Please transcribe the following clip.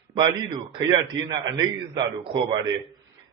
ပါဠိလိုခယထေနအနိစ္စလို့ခေါ်ပါတယ်။